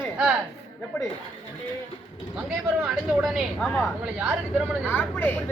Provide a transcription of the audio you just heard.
எப்படி? மங்கை பருவம் அடைந்த உடனே ஆமா. உங்களை யாருக்கு திருமணம் செய்ய? அப்படி.